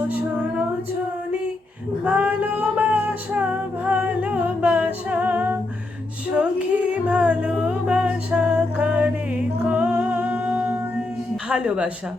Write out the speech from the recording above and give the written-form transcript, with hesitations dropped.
রজনী ভালোবাসা ভালোবাসা সখী ভালোবাসা কারে কয়। ভালোবাসা।